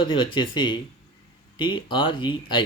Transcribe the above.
అది వచ్చేసి TREI.